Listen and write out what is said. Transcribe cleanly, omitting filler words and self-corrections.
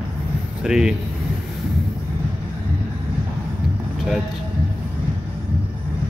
3, 4.